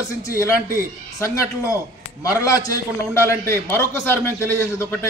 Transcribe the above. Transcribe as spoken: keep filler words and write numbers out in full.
ఇలాంటి సంఘటనలు మరలా చేయకుండా ఉండాలంటే మరొకసారి మేము తెలియజేసేది ఒకటే.